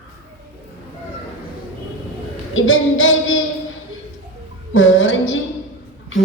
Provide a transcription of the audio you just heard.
ഇതെന്താ ഇത്? ഓറഞ്ച്.